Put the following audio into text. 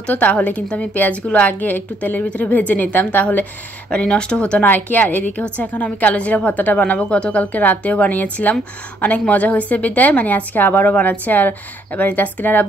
তাহলে কিন্তু আমি পেঁয়াজগুলো আগে একটু তেলের ভিতরে ভেজে নিতাম, তাহলে মানে নষ্ট হতো না আর কি। আর এদিকে হচ্ছে এখন আমি কালোজিরা ভর্তাটা বানাবো। গতকালকে রাতেও বানিয়েছিলাম, অনেক মজা হয়েছে বিদায় মানে আজকে আবারও বানাচ্ছি। আর মানে তাসকিনার।